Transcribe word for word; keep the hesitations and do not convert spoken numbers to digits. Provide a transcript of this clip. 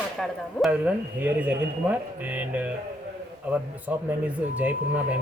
మాట్లాడదాము. Everyone, here is Arvind Kumar and uh, our shop name is Jaipurna.